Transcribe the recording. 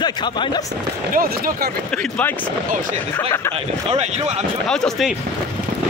That car behind us? No, there's no car behind It's bikes. Oh shit, there's bikes behind us. All right, you know what? I'm How's your Steve?